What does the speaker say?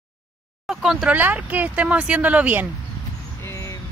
Controlar que estemos haciéndolo bien.